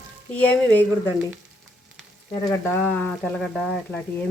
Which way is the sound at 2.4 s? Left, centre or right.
Centre.